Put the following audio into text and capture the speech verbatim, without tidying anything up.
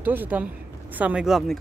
Тоже там самый главный.